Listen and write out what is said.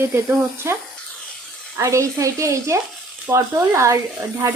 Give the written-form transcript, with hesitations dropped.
তেতো হচ্ছে। আর এই সাইডে এই যে পটল আর ঢ্যাঁড়স।